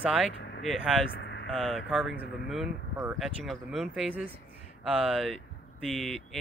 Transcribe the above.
Side, it has carvings of the moon, or etching of the moon phases. The